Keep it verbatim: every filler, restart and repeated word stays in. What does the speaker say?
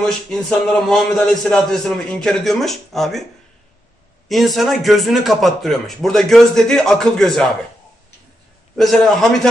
İnsanlara Muhammed Aleyhisselatü Vesselam'ı inkar ediyormuş abi. İnsana gözünü kapattırıyormuş. Burada göz dediği akıl gözü abi. Mesela Hamit